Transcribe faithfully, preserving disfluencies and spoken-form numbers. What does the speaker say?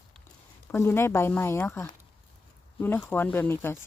เพิ่นอยู่ในใบไม้เนาะค่ะ อยู่ในขอนแบบนี้ก็